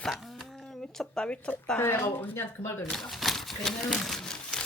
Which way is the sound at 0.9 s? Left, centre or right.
Centre.